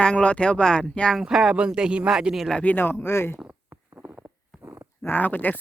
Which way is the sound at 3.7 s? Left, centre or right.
Centre.